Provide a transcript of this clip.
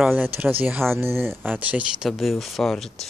Chevrolet rozjechany, a trzeci to był Ford.